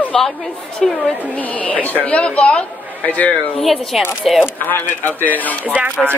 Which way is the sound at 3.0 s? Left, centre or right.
Left.